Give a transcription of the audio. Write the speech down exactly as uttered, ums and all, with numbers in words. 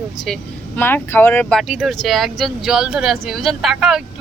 ধরছে, মা খাবারের বাটি ধরছে, একজন জল ধরে আছে, ওজন তাকাও একটু।